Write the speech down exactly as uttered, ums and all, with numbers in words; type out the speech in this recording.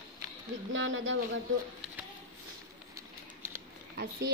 ವಿಜ್ಞಾನದ ಒಗಟು. ಹಸಿ.